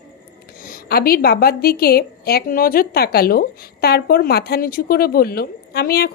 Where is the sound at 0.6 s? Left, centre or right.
Left.